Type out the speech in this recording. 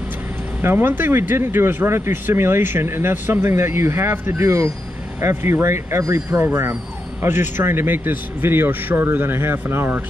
Now, one thing we didn't do is run it through simulation, and that's something that you have to do after you write every program. I was just trying to make this video shorter than a half an hour.